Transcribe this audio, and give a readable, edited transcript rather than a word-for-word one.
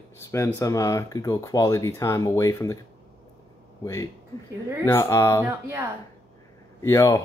Spend some good old quality time away from the... Wait. Computers? No, No, yeah. Yo.